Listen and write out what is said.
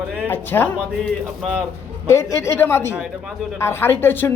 আচ্ছা। মাদি আপনার। এটা মাদি। হ্যাঁ, এটা মাদি, ওটা আর হাড়িটা হচ্ছে।